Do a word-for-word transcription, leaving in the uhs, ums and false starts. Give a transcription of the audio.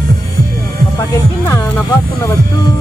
Pakai kina napa tu na batu.